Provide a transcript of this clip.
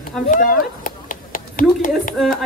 Am Start. Fluki ist